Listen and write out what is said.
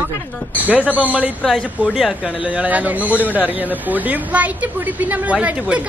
Guys, അപ്പൊ നമ്മൾ ഈ പ്രാവശ്യം പൊടിയാക്കുകയാണല്ലോ. ഞാൻ ഒന്നും കൂടി ഇങ്ങോട്ട് ഇറങ്ങി പൊടിയും വൈറ്റ് പൊടി, പിന്നെ നമ്മൾ വൈറ്റ് പൊടി.